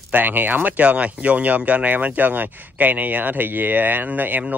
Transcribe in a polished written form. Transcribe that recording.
Tàn thì ấm hết trơn rồi, vô nhôm cho anh em hết trơn rồi. Cây này thì anh em nuôi.